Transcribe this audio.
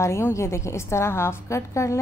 रही हूँ। ये देखें, इस तरह हाफ कट कर लें।